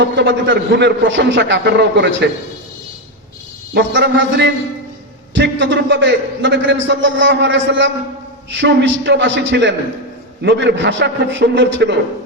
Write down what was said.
সত্যবাদিতার গুণের প্রশংসা কাফেররাও করেছে। মোহতারাম হাজরিন, ঠিক তদ্রূপভাবে নবী করিম সাল্লাল্লাহু আলাইহি সাল্লাম সুমিষ্টভাষী ছিলেন। নবীর ভাষা খুব সুন্দর ছিল।